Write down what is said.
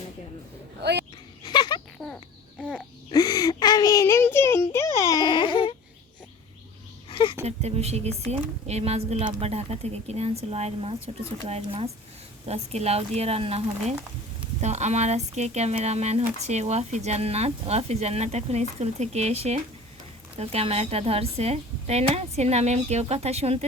আমি এলাম। করতে বসে গেছি। এই মাছগুলো আব্বা ঢাকা থেকে কিনে আনছিল, আয়ের মাছ, ছোট ছোট আয়ের মাছ। তো আজকে লাউ দিয়ে রান্না হবে। তো আমার আজকে ক্যামেরাম্যান হচ্ছে ওয়াফি জান্নাত। ওয়াফি জান্নাত এখন স্কুল থেকে এসে তো ক্যামেরাটা ধরছে, তাই না? সিন্না ম্যাম কেউ কথা শুনতে।